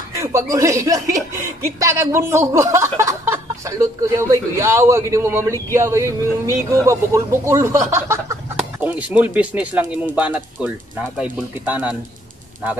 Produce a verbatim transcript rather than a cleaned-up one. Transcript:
Pag-uli lagi, kita kag bunog ba. Salute ko siya bay, kuyawa gini mo mamaligya bay, amigo ba, bukol-bukol ba. Kung small business lang imong banat kol, naa kay bulkitanan, naa.